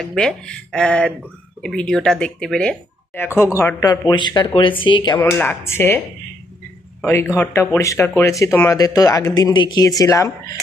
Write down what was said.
লাগবে ভিডিওটা দেখতে পেরে। দেখো ঘরটা পরিষ্কার করেছি, কেমন লাগছে। ওই ঘরটা পরিষ্কার করেছি, তোমাদের তো আগের দিন দেখিয়েছিলাম।